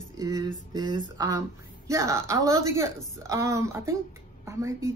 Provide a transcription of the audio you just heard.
Is this, yeah, I love to get, I think I might be